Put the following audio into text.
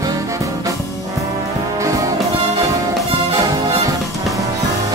(no speech)